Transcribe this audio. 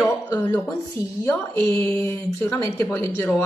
Però lo consiglio e sicuramente poi leggerò